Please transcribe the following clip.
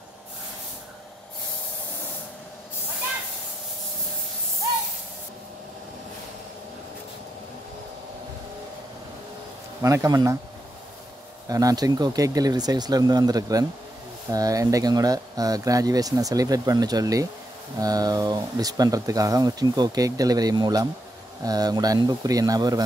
வணக்கம் அண்ணா, நான் Trinco cake delivery சர்வீஸ்லேருந்து வந்திருக்கிறேன். இன்றைக்கு உங்களோட கிராஜுவேஷனை செலிப்ரேட் பண்ண சொல்லி விஷ் பண்ணுறதுக்காக உங்கள் ட்ரிங்கோ கேக் டெலிவரி மூலம் உங்களோட அன்புக்குரிய நபர்.